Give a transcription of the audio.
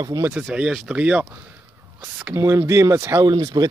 وما تتعياش دغيا. خصك المهم ديما تحاول ملي تبغي.